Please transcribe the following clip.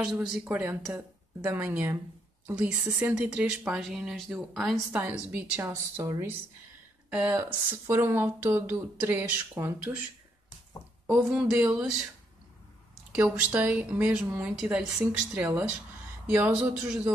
Às 2h40 da manhã, li 63 páginas do Einstein's Beach House Stories. Se foram ao todo 3 contos. Houve um deles que eu gostei mesmo muito e dei-lhe 5 estrelas, e aos outros